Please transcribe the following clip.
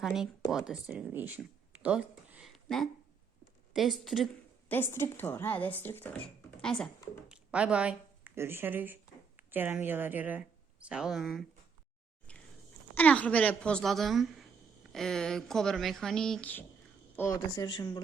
Mekanik, bu Destruction. Ne? Destructor. Hə, Destructor. Nəysə. Bye bye. Görüşərik. Gələn videolara görə. Sağ olun. Ən axırı belə pozladım. Cobra Mekanik. O Destruction.